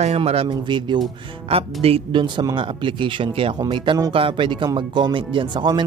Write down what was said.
Tayo ng maraming video update dun sa mga application. Kaya kung may tanong ka, pwede kang mag-comment dyan sa comment.